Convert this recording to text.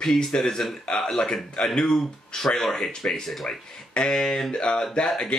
piece that is like a new trailer hitch, basically. And that, again,